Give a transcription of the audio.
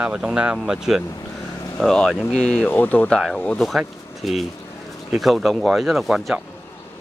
Vào trong Nam mà chuyển ở những cái ô tô tải hoặc ô tô khách thì cái khâu đóng gói rất là quan trọng.